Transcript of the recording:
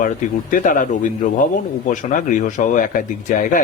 ভারতী ঘুরতে তারা রবীন্দ্র ভবন, উপাসনা গৃহসহ একাধিক জায়গায়।